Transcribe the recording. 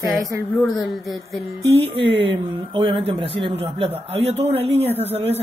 Sea, es el blur del. Y obviamente en Brasil hay mucha más plata. Había toda una línea de esta cerveza.